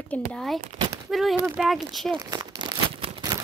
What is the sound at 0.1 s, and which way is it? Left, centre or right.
Speech, centre.